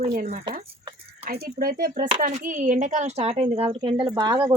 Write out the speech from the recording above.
అనమాట. అయితే ఇప్పుడైతే ప్రస్తుతానికి ఎండాకాలం స్టార్ట్ అయింది కాబట్టి ఎండలు బాగా.